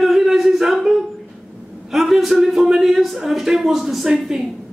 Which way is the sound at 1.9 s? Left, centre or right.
Centre.